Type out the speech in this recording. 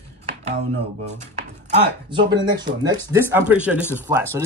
I don't know, bro. All right, let's open the next one. Next, this, I'm pretty sure this is flat. So this